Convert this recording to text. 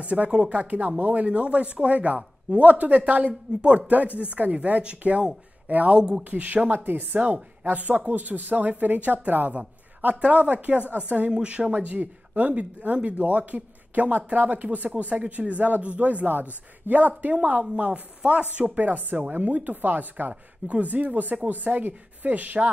Você vai colocar aqui na mão, ele não vai escorregar. Um outro detalhe importante desse canivete, que é algo que chama atenção, é a sua construção referente à trava. A trava aqui a Sanrenmu chama de Ambilock, que é uma trava que você consegue utilizar ela dos dois lados. E ela tem uma fácil operação, é muito fácil, cara. Inclusive você consegue fechar.